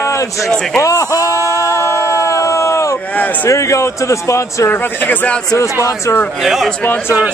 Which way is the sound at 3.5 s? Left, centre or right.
Left.